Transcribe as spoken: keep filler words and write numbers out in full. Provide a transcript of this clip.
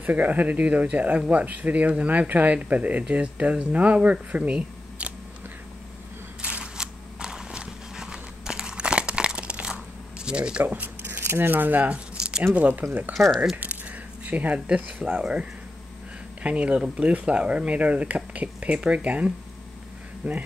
Figure out how to do those yet. I've watched videos and I've tried, but it just does not work for me. There we go. And then on the envelope of the card, she had this flower, tiny little blue flower made out of the cupcake paper again. And it